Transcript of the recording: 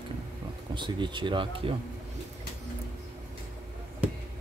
Pronto, consegui tirar aqui, ó.